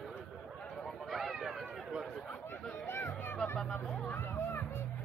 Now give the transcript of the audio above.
Papa, maman.